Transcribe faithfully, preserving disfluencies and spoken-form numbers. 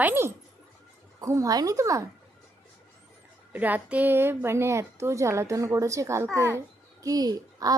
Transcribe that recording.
হয়নি ঘুম হয়নি তোমার? রাতে মানে এত জ্বালাতন করেছে কালকে কি।